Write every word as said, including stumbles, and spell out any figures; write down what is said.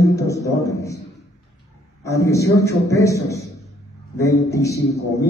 Dólares. A dieciocho pesos, veinticinco mil.